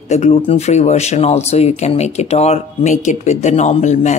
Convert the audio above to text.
The gluten-free version also you can make it, or make it with the normal maida.